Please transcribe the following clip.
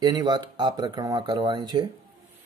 એની વાત આ પ્રકરણમાં કરવાની છે.